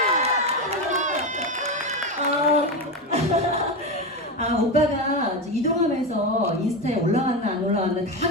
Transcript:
오빠가 이동하면서 인스타에 올라왔나 안 올라왔나 다.